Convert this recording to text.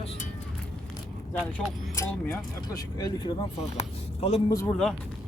Yani çok büyük olmayan, yaklaşık 50 kilodan fazla. Kalıbımız burada.